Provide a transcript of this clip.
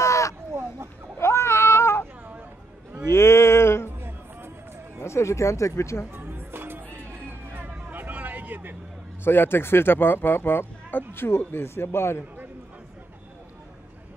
Yeah. I said you can't take picture. So you take filter pa. A joke this, your body.